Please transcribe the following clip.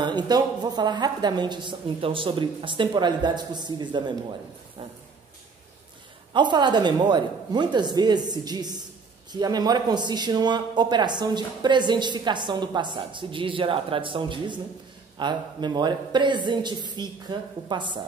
Então, vou falar rapidamente então sobre as temporalidades possíveis da memória. Tá? Ao falar da memória, muitas vezes se diz que a memória consiste numa operação de presentificação do passado. Se diz, a tradição diz, né? A memória presentifica o passado.